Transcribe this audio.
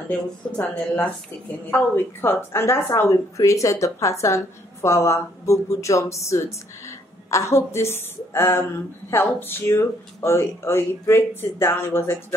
And then we put an elastic in it. How we cut, and that's how we created the pattern for our Boubou jumpsuit. I hope this helps you, or you breaks it down. It was